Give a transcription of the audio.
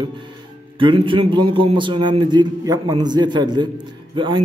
Görüntünün bulanık olması önemli değil. Yapmanız yeterli. Ve aynı